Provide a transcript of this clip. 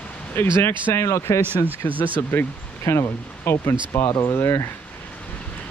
Exact same locations, because this is a big kind of an open spot over there.